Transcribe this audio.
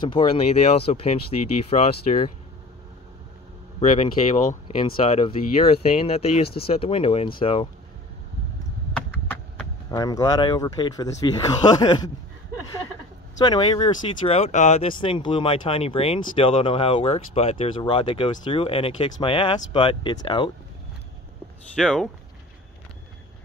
Importantly, they also pinched the defroster ribbon cable inside of the urethane that they used to set the window in, so I'm glad I overpaid for this vehicle. So anyway, rear seats are out. This thing blew my tiny brain. Still don't know how it works, but there's a rod that goes through and it kicks my ass, but it's out. So